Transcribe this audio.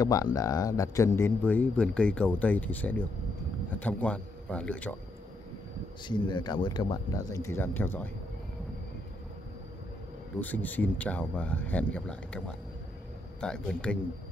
Các bạn đã đặt chân đến với vườn cây Cầu Tây thì sẽ được tham quan và lựa chọn. Xin cảm ơn các bạn đã dành thời gian theo dõi. Đỗ Sinh xin chào và hẹn gặp lại các bạn tại vườn cây.